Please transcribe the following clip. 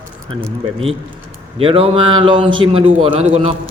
ขนมแบบนี้ เดี๋ยวเรามาลองชิมกันดูก่อนเนาะทุกคนเนาะ